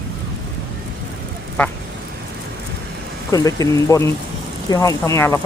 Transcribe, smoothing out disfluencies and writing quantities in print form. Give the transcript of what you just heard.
ไป ขึ้นไปกินบนที่ห้องทำงานเรา